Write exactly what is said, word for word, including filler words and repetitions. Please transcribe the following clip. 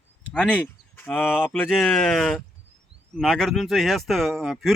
आणि अं, आपलं जे नागार्जुनचं हे असतं फ्युरी.